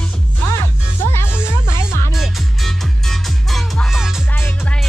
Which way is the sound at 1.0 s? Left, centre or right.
Left.